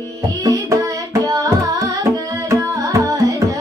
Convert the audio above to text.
Sridhar Tyagaraja.